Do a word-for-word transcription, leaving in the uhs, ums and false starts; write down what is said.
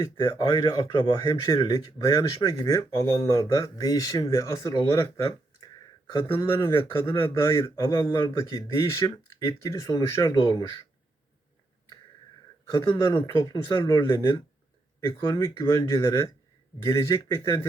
Aile, akraba, hemşerilik, dayanışma gibi alanlarda değişim ve asıl olarak da kadınların ve kadına dair alanlardaki değişim etkili sonuçlar doğurmuş. Kadınların toplumsal rollerinin ekonomik güvencelere, gelecek beklentilerine